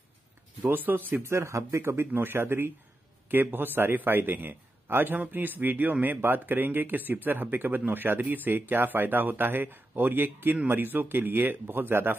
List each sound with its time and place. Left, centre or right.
0.6 s speech: right
1.3 s speech: right